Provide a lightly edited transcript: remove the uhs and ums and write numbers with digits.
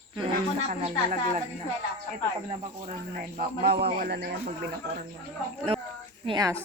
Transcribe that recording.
Sa kanal, nalaglag na. Ito, pag nabakuran mo na yan, mawawala na yan pag binakuran mo na yan. May aso.